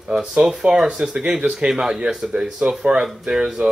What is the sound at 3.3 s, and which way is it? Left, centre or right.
Speech, right.